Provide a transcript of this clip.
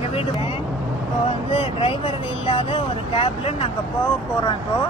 வீடு இப்போ வந்து டிரைவர் இல்லாத ஒரு கேப்ல நாங்க போக போறோம். இப்போ.